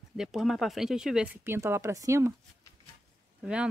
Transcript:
Depois mais pra frente a gente vê se pinta lá pra cima. Tá vendo?